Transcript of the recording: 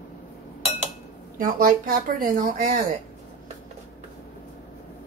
You don't like pepper, then don't add it.